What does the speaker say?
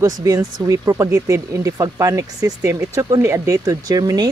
Beans we propagated in the Fogponics system, it took only a day to germinate.